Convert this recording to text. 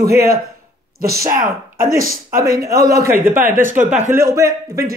Hear the sound. And this, I mean, oh, okay, the band, let's go back a little bit. Vintage.